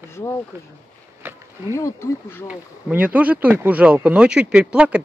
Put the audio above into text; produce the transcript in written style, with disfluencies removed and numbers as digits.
Жалко же. Мне вот туйку жалко. Мне тоже туйку жалко, но чуть теперь плакать.